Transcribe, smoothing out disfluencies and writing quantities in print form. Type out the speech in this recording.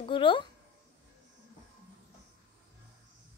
গুঁড়ো।